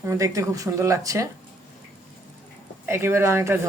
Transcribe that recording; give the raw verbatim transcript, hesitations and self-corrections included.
এবং দেখতে খুব সুন্দর লাগছে, একেবারে অনেকটা।